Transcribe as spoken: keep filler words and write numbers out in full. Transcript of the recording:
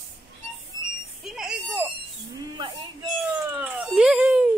Di maigo. Mm, maigo. Yay!